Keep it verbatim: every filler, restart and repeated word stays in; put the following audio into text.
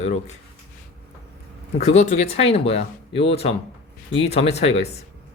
이렇게. 그럼 그것 두 개 차이는 뭐야? 요 점, 이 점의 차이가 있어.